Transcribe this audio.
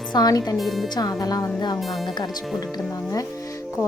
சாணி தண்ணி இருந்துச்சு, அதெல்லாம் வந்து அவங்க அங்கே கரைச்சி போட்டுட்டு இருந்தாங்க.